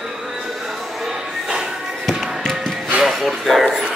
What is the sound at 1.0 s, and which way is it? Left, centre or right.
Music, centre.